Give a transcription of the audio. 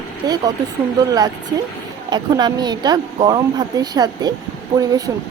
কত সুন্দর লাগছে। এখন আমি এটা গরম ভাতের সাথে পরিবেশন।